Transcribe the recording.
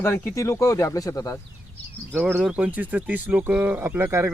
साधारण किती लोक होते आपल्या शेतात आज? जवळजवळ 25 ते 30 लोक आपल्या कार्यक्रम.